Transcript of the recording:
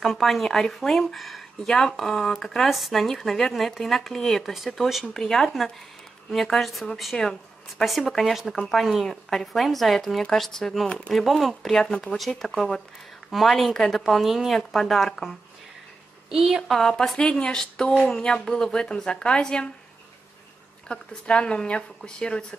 Компании Oriflame, я как раз на них, наверное, это и наклею. То есть это очень приятно. Мне кажется, вообще, спасибо, конечно, компании Oriflame за это. Мне кажется, ну, любому приятно получить такое вот маленькое дополнение к подаркам. И последнее, что у меня было в этом заказе, как-то странно у меня фокусируется.